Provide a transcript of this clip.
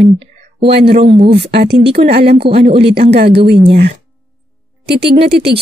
One wrong move at hindi ko na alam kung ano ulit ang gagawin niya. Titig na titig.